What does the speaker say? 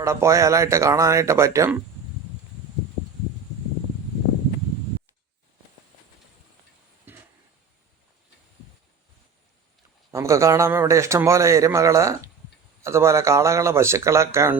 അവിടെ പോയാലായിട്ട് കാണാനായിട്ട് പറ്റും. നമുക്ക് കാണാം ഇവിടെ ഇഷ്ടംപോലെ എരുമകൾ, അതുപോലെ കാളകൾ, പശുക്കളൊക്കെ ഉണ്ട്.